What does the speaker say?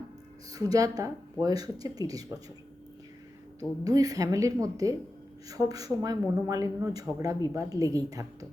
সুজাতা, বয়স হচ্ছে 30 বছর। তো দুই ফ্যামিলির মধ্যে সব সময় মনোমালিন্য, ঝগড়া, বিবাদ লেগেই থাকতো।